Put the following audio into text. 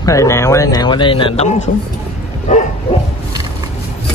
Đây nè, qua đây nè, qua đây nè, đóng xuống.